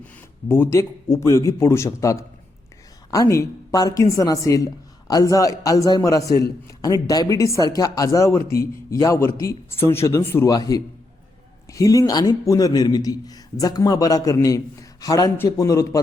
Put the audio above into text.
बहुतेक उपयोगी पडू शकतात. आणि पार्किन्सन असेल, अल्झायमर असेल आणि डायबिटीससारख्या आजारावरती यावरती संशोधन सुरू आहे. हिलिंग आणि पुनर्निर्मिती, जखमा बरा करणे, हाडांचे पुनरुत्पादन.